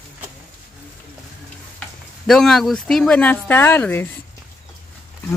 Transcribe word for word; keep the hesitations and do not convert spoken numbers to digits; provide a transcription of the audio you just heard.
Don Agustín, buenas tardes.